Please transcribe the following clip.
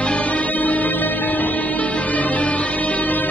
(no speech)